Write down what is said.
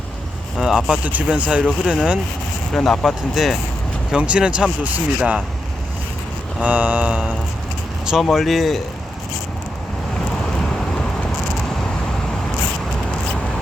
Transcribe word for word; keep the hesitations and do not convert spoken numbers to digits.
어, 아파트 주변 사이로 흐르는 그런 아파트인데 경치는 참 좋습니다. 아, 저 멀리.